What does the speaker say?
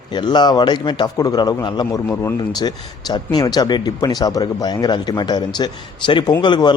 எல்லா வடைக்குமே டஃப் கொடுக்குற அளவுக்கு நல்லா மொறு மொறுன்னு இருந்துச்சு. சட்னியை வச்சு அப்படியே டிப் பண்ணி சாப்பிட்றதுக்கு பயங்கர அல்டிமேட்டாக இருந்துச்சு. சரி, பொங்கலுக்கு.